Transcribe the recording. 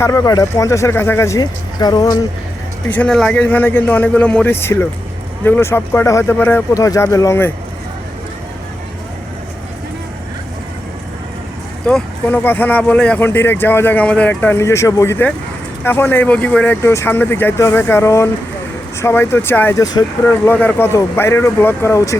ছাড়বে কয়টা, 50-এর কাছাকাছি। কারণ পিছনে লাগেজ ভ্যানে কিন্তু অনেকগুলো মরিচ ছিল, যেগুলো সব কয়টা হতে পারে কোথাও যাবে লংয়ে। তো কোনো কথা না বলে এখন ডিরেক্ট যাওয়া যাক আমাদের একটা নিজস্ব বগিতে। এখন এই বগি করে একটু সামনের দিকে যাইতে হবে, কারণ সবাই তো চায় যে সৈয়দপুরের ব্লগ আর কত, বাইরেরও ব্লগ করা উচিত।